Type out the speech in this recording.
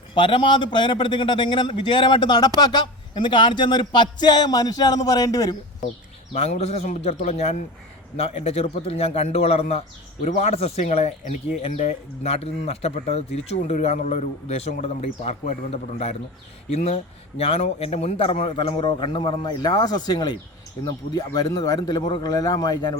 പരമാവധി പ്രയോജനപ്പെടുത്തിക്കൊണ്ട് അതെങ്ങനെ വിജയകരമായിട്ട് നടപ്പാക്കാം എന്ന് കാണിച്ചു തന്ന ഒരു പച്ചയായ മനുഷ്യനാണെന്ന് പറയേണ്ടി വരും. മാംഗോ മെഡോസിനെ സംബന്ധിച്ചിടത്തോളം ഞാൻ എന്റെ ചെറുപ്പത്തിൽ ഞാൻ കണ്ടു വളർന്ന ഒരുപാട് സസ്യങ്ങളെ എനിക്ക് എന്റെ നാട്ടിൽ നിന്ന് നഷ്ടപ്പെട്ടത് തിരിച്ചു കൊണ്ടുവരിക എന്നുള്ളൊരു ഉദ്ദേശം കൂടെ നമ്മുടെ ഈ പാർക്കുമായിട്ട് ബന്ധപ്പെട്ടുണ്ടായിരുന്നു. ഇന്ന് ഞാനോ എന്റെ മുൻ തലമുറയോ കണ്ണു മറന്ന എല്ലാ സസ്യങ്ങളെയും ഇന്ന് പുതിയ വരും തലമുറകളെല്ലാമായി ഞാൻ.